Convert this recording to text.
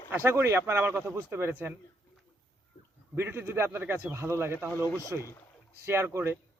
আশা করি আপনারা আমার কথা বুঝতে পেরেছেন। ভিডিওটি যদি আপনার কাছে ভালো লাগে তাহলে অবশ্যই শেয়ার করে।